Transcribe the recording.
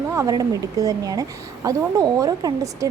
അവരുടെ മിടുക്ക് തന്നെയാണ്. അതുകൊണ്ട് ഓരോ കണ്ടസ്റ്റന്റും.